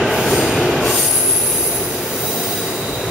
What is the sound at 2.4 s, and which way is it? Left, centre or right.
Train wheels squealing, centre.